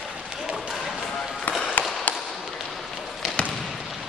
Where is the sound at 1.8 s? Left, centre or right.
Left.